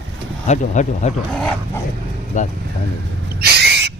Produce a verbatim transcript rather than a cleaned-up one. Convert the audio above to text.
हटो हटो हटो, बस।